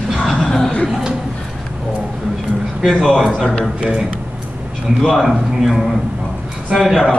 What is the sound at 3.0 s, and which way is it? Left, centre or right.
Speech, centre.